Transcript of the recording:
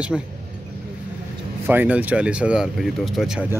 इसमें फाइनल 40,000 रुपये जी दोस्तों। अच्छा।